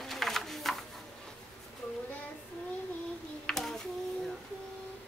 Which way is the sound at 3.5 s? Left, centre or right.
Centre.